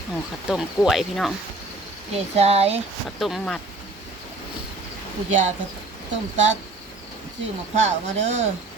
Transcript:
ห่อข้าวต้มกล้วยพี่น้อง เจ๊สาย ข้าวต้มมัด ผู้อยากข้าวต้มตัด ซื้อมะพร้าวมาเด้อ